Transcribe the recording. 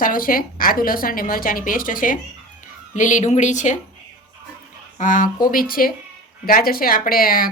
મસાલો છે, આદુ લસણ ને મરચાંની પેસ્ટ છે, લીલી ડુંગળી છે, કોબીજ છે, ગાજર છે. આપણે.